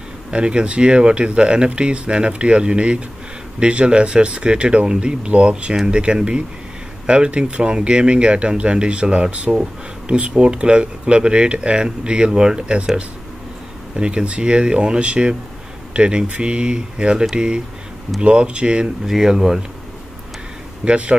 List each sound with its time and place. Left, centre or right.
0.3 s speech: right
19.0 s speech: centre
20.8 s speech: right